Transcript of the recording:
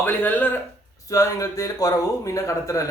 அவளிகளில் சுயாதீனத்தில் குறவு முன்ன கடத்துறல.